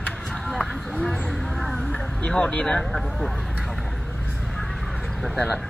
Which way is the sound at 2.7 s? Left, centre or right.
Centre.